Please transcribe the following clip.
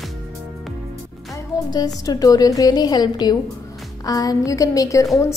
I hope this tutorial really helped you and you can make your own